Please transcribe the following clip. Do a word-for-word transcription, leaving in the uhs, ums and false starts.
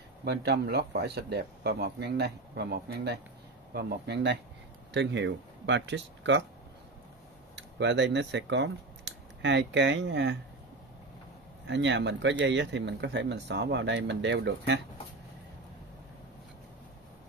Bên trong lót vải sạch đẹp và một ngăn đây và một ngăn đây và một ngăn đây. Thương hiệu Patrick Scott. Và ở đây nó sẽ có hai cái, ở nhà mình có dây thì mình có thể mình xỏ vào đây mình đeo được ha.